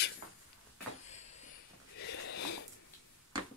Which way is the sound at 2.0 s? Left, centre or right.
Left.